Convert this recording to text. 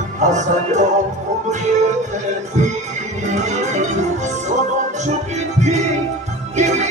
A za njom umrijeti. S tobom ću biti.